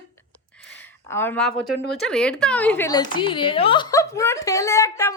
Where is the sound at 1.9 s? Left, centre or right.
Centre.